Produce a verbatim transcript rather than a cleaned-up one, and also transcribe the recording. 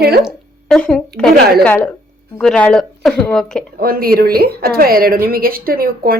ಕರಿದ ಕಾಳು, ಗುರಾಳು, ಓಕೆ. ಒಂದು ಈರುಳ್ಳಿ ಅಥವಾ ಎರಡು, ನಿಮಗೆ ಎಷ್ಟು ನೀವು.